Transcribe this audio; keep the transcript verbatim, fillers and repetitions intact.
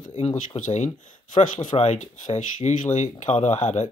English cuisine, freshly fried fish, usually cod or haddock.